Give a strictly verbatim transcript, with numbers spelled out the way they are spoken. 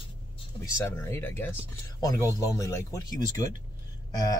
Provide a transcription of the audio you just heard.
Probably seven or eight, I guess. I want to go with Lonely Lakewood. He was good. Uh,